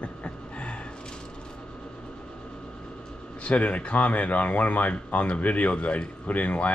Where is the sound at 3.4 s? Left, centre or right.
Left.